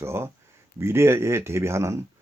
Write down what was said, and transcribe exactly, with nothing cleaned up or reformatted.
미래에 대비하는.